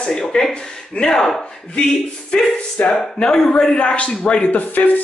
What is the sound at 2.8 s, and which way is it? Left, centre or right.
Speech, left.